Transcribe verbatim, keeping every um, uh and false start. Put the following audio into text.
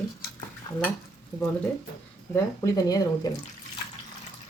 நல்லா இப்போ வந்துட்டு இந்த புளி தண்ணியை இதில் ஊற்றிடலாம்.